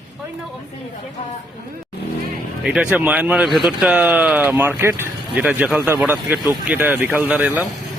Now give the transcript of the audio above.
এটা হচ্ছে মায়ানমারের ভেতরটা মার্কেট, যেটা জাখালতার বর্ডার থেকে টপকে এটা রিখালদার এলাম।